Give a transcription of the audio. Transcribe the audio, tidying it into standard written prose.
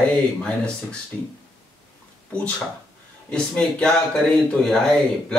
आए -16। पूछा इसमें क्या करें तो ये आए।